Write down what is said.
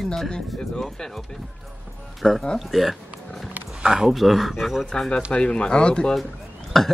Nothing. Is the oil pan open? Huh? Yeah. I hope so. The whole time that's not even my oil plug.